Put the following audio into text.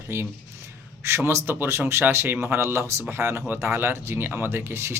রহিম। সমস্ত প্রশংসা সেই মহান আল্লাহ সুবহানাহু ওয়া তাআলার, যিনি আমাদেরকে।